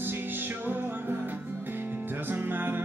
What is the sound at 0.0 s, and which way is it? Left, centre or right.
Music, right.